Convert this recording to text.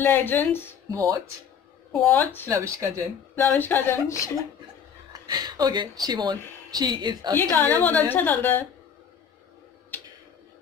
Legends. Watch. Watch. Lavishka Jain. Lavishka Jain. Okay, she won. She is. ये गाना बहुत अच्छा चल रहा है।